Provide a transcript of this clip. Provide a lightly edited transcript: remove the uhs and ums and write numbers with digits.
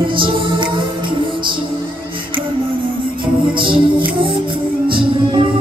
얼마나 내 빛이 예쁜지.